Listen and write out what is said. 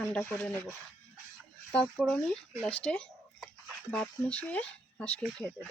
ঠান্ডা করে নেব। তারপর আমি লাস্টে ভাত মিশিয়ে হাঁসকে খেতে দেব।